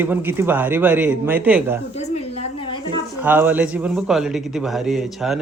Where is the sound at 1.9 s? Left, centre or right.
Centre.